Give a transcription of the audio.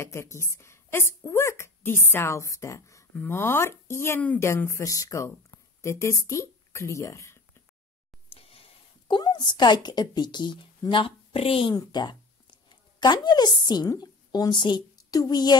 Stickertjies is ook dieselfde, maar een ding verskil. Dit is die kleur. Kom ons kyk 'n bietjie na prente. Kan julle sien ons het twee